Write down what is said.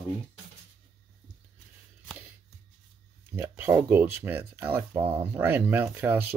You got Paul Goldsmith, Alec Baum, Ryan Mountcastle.